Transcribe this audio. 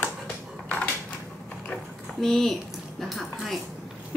นี่เดี๋ยวหักให้